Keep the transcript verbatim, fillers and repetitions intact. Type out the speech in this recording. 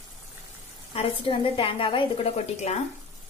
அரைச்சிட்டு வந்து தேங்காவை இது கூட கொட்டிக்கலாம்.